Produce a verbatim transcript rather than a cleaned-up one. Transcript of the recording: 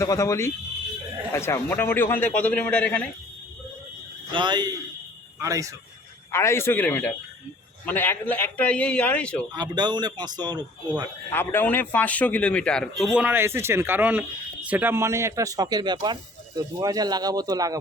কথা বলি। আচ্ছা, মোটামুটি ওখান থেকে কত কিলোমিটার এখানে? প্রায় আড়াইশো। আড়াইশো কিলোমিটার, মানে এক একটা ইয়েই আড়াইশো। আপ ডাউনে পাঁচশো ওভার। আপ ডাউনে পাঁচশো কিলোমিটার, তবু ওনারা এসেছেন, কারণ সেটা মানে একটা শখের ব্যাপার। তো দু হাজার লাগাবো তো লাগাবো।